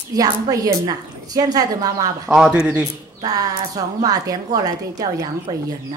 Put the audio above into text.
杨北人呐，现在的妈妈吧。啊，对对对。把从马店过来的叫杨北人呐。